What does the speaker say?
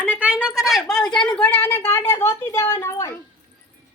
અને કાંઈ ન કરાય, બળજાની ઘોડે આને ગાડે ગોતી દેવાના હોય.